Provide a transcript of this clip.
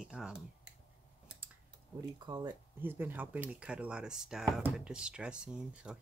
What do you call it? He's been helping me cut a lot of stuff and distressing, so.